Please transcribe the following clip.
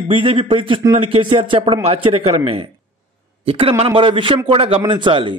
BJP ప్రయత్నిస్తుందని KCR చెప్పడం ఆశ్చర్యకరమే. ఇక్కడ మనం మరో విషయం కూడా గమనించాలి.